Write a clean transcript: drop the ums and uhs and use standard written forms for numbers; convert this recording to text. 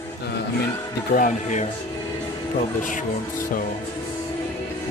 I mean the ground here probably short, so.